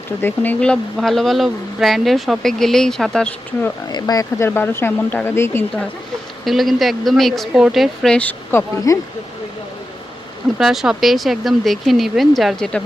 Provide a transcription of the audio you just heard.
দেখুন, এগুলো ভালো ভালো ব্র্যান্ডের শপে গেলেই 2700 বা 1000-1200 এমন টাকা দিয়ে কিনতে হয়। এগুলো কিন্তু একদমই এক্সপোর্টের ফ্রেশ কপি। হ্যাঁ, আপনারা শপে এসে একদম দেখে নেবেন যার যেটা।